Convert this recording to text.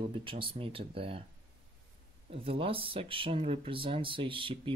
Will be transmitted there. The last section represents HTTP.